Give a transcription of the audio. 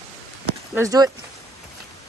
Let's do it.